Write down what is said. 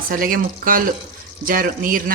ಮಸಾಲೆಗೆ ಮುಕ್ಕಾಲು ಜಾರು ನೀರನ್ನ.